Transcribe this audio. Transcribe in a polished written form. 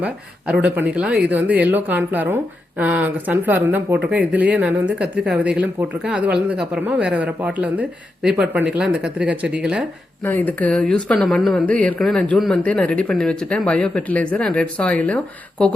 அறுவடை பண்ணிக்கலாம். இது வந்து எல்லோ கார்ன்ஃப்ளவரும் சன்ஃப்ளவரும் தான் போட்டிருக்கேன். இதுலேயே நான் வந்து கத்திரிக்காய் விதைகளும் போட்டிருக்கேன். அது வளர்ந்ததுக்கு அப்புறமா வேறு வேறு பாட்டில் வந்து ரீபாட் பண்ணிக்கலாம் இந்த கத்திரிக்காய் செடிகளை. நான் இதுக்கு யூஸ் பண்ண மண் வந்து ஏற்கனவே நான் ஜூன் மந்தே நான் ரெடி பண்ணி வச்சுட்டேன். Bio fertiliser and red சாயிலும் cocoa.